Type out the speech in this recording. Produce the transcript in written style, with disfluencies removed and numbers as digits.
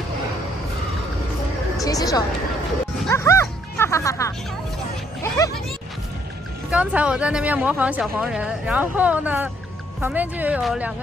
勤洗手。啊哈，哈哈哈哈！刚才我在那边模仿小黄人，然后呢，旁边就有两个。